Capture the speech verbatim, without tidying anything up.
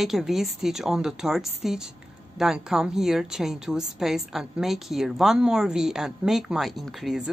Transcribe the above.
Make a V-stitch on the third stitch, then come here, chain two space and make here one more V and make my increases.